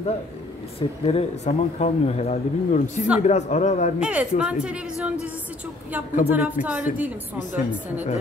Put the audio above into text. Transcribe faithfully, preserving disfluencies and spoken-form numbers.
Setlere zaman kalmıyor herhalde. Bilmiyorum. Siz mi biraz ara vermek istiyorsunuz? Evet, Ben televizyon dizisi çok yapma Kabul etmek taraftarı değilim son dört senedir. Evet.